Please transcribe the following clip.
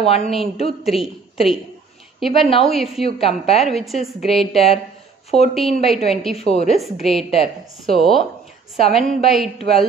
1 into 3, 3. இப்போ now if you compare, which is greater? 14 by 24 is greater. So 7 by 12.